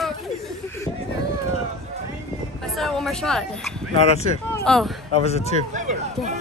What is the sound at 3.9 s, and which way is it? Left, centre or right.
Speech, centre.